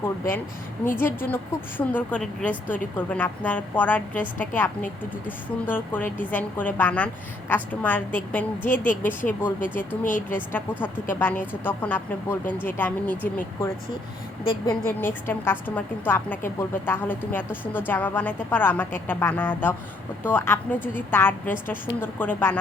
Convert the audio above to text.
করবেন, নিজের জন্য খুব সুন্দর করে ড্রেস তৈরি করবেন। আপনার পরার ড্রেসটাকে আপনি একটু যদি সুন্দর করে ডিজাইন করে বানান, কাস্টমার দেখবেন, যে দেখবে সে বলবে যে তুমি এই ড্রেসটা কোথা থেকে বানিয়েছো। তখন আপনি বলবেন যে এটা আমি নিজে মেক করেছি। দেখবেন যে next time customer কিন্তু আপনাকে বলবে, তাহলে তুমি এত সুন্দর জামা বানাতে পারো, আমাকে একটা বানায় দাও। তো আপনি যদি তার ড্রেসটা সুন্দর করে বানান।